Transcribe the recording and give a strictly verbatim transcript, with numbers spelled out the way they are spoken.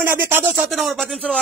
அப்படியே கதவை சாத்து, நான் ஒரு பத்து நிமிஷம்.